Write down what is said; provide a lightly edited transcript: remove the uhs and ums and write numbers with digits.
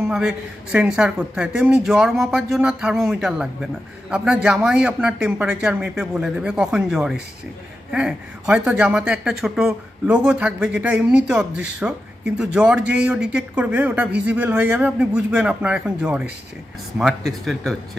ভাবে সেন্সার করতে হয়। তেমনি জ্বর মাপার জন্য আর থার্মোমিটার লাগবে না, আপনার জামাই আপনার টেম্পারেচার মেপে বলে দেবে কখন জ্বর এসছে। হ্যাঁ, হয়তো জামাতে একটা ছোট লোগো থাকবে যেটা এমনিতে অদৃশ্য, কিন্তু জ্বর যেই ও ডিটেক্ট করবে ওটা ভিজিবল হয়ে যাবে, আপনি বুঝবেন আপনার এখন জ্বর এসছে। স্মার্ট টেক্সটাইলটা হচ্ছে।